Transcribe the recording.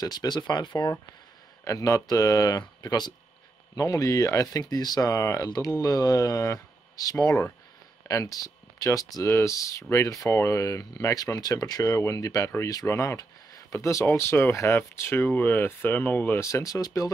It's specified for, and not because normally I think these are a little smaller and just rated for maximum temperature when the batteries run out. But this also have two thermal sensors built.